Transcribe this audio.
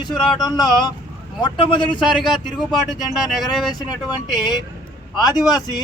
తీసుకురావడంలో మొట్టమొదటిసారిగా తిరుగుబాటు జెండా ఎగరవేసినటువంటి ఆదివాసీ.